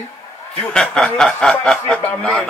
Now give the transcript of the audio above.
You were talking real spicy about me.